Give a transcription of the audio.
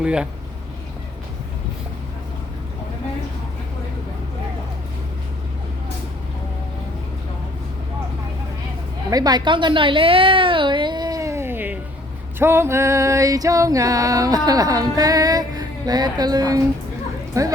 เรือ bye bye กล้องกันหน่อยเร็วเอ้ย ชมเอ่ยชมงามลามแท้และตะลึง